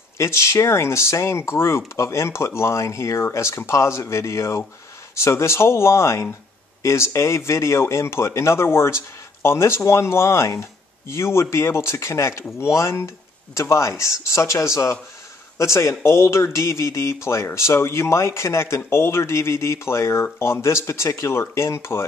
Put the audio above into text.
It's sharing the same group of input line here as composite video. So this whole line is a video input. In other words, on this one line, you would be able to connect one device, such as let's say an older DVD player. So you might connect an older DVD player on this particular input.